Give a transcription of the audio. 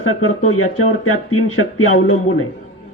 करतो याच्यावर त्या तीन शक्ती अवलंबून आहे.